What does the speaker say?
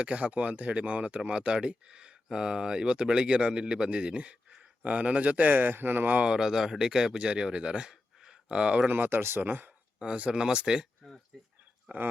ಹಾಕುವ ಅಂತ ಹೇಳಿ ಮಾವನ ಹತ್ರ ಮಾತಾಡಿ ಇವತ್ತು ಬೆಳಿಗ್ಗೆ ನಾನು ಇಲ್ಲಿ ಬಂದಿದ್ದೀನಿ. ನನ್ನ ಜೊತೆ ನನ್ನ ಮಾವವರಾದ ಡಿಕಾಯ ಪೂಜಾರಿ ಅವರಿದ್ದಾರೆ. ಅವರನ್ನು ಮಾತಾಡಿಸೋಣ. ಸರ್, ನಮಸ್ತೆ. ನಮಸ್ತೆ.